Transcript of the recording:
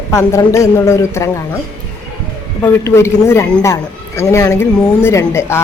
12 എന്നുള്ള ഒരു ഉത്തരം കാണാം. അപ്പോൾ വിട്ടുപോയിരിക്കുന്നത് 2 ആണ്. അങ്ങനെയാണെങ്കിൽ 3 2.